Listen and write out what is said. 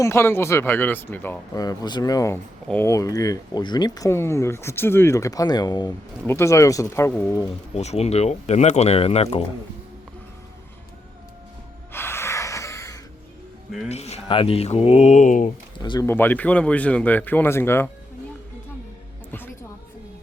파는 곳을 발견했습니다. 네, 보시면 여기 유니폼 이렇게 굿즈들 이렇게 파네요. 롯데자이언츠도 팔고. 오, 좋은데요? 옛날 거네요, 옛날 거. 아니고 지금 뭐 많이 피곤해 보이시는데 피곤하신가요? 아니요, 괜찮아요. 다리 좀 아프네요.